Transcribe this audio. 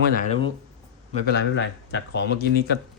ไว้ไหนแล้วไม่รู้ไม่เป็นไรไม่เป็นไร จัดของเมื่อกี้นี้ก็